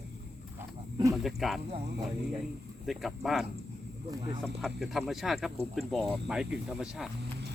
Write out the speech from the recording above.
บรรยากาศเหมือนได้กลับบ้าน ได้สัมผัสกับธรรมชาติครับผมเป็นบ่อหมายกึ่งธรรมชาติ